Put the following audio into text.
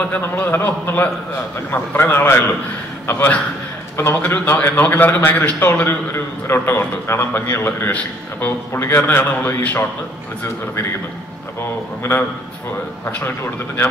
നമ്മൾ ഹലോ എന്നുള്ള അതൊക്കെ അത്രയും നാളായല്ലോ. അപ്പൊ ഇപ്പൊ നമുക്കെല്ലാവർക്കും ഭയങ്കര ഇഷ്ടമുള്ളൊരു ഒരു ഒട്ടകമുണ്ട്, കാണാൻ ഭംഗിയുള്ള ഒരു കക്ഷി. അപ്പൊ പുള്ളിക്കാരനെയാണ് നമ്മൾ ഈ ഷോട്ടിന് വിളിച്ച് നിർത്തിയിരിക്കുന്നത്. അപ്പോ അങ്ങനെ ഭക്ഷണം ഇട്ട് കൊടുത്തിട്ട് ഞാൻ.